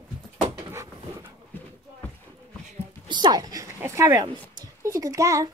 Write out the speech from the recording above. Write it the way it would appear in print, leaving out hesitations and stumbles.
So, let's carry on. He's a good girl.